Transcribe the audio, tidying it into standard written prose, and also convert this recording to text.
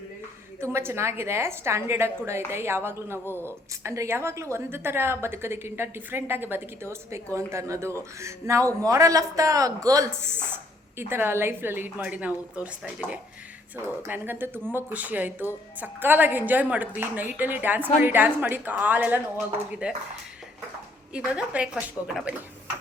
ತುಂಬ ಚೆನ್ನಾಗಿದೆ, ಸ್ಟ್ಯಾಂಡರ್ಡಾಗಿ ಕೂಡ ಇದೆ. ಯಾವಾಗಲೂ ನಾವು ಅಂದರೆ ಯಾವಾಗಲೂ ಒಂದು ಥರ ಬದುಕೋದಕ್ಕಿಂತ ಡಿಫ್ರೆಂಟಾಗಿ ಬದುಕಿ ತೋರಿಸ್ಬೇಕು ಅಂತ ಅನ್ನೋದು ನಾವು moral of the girls ಈ ಥರ ಲೈಫಲ್ಲಿ ಲೀಡ್ ಮಾಡಿ ನಾವು ತೋರಿಸ್ತಾ ಇದ್ದೀವಿ. ಸೊ ನನಗಂತೂ ತುಂಬ ಖುಷಿ ಆಯಿತು. ಸಕ್ಕತ್ತಾಗಿ ಎಂಜಾಯ್ ಮಾಡಿದ್ವಿ. ನೈಟಲ್ಲಿ ಡ್ಯಾನ್ಸ್ ಮಾಡಿ ಡ್ಯಾನ್ಸ್ ಮಾಡಿ ಕಾಲೆಲ್ಲ ನೋವಾಗೋಗಿದೆ. ಇವಾಗ ಬ್ರೇಕ್ಫಾಸ್ಟ್ಗೆ ಹೋಗೋಣ ಬನ್ನಿ.